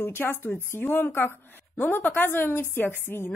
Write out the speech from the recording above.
Участвуют в съемках. Но мы показываем не всех свинок.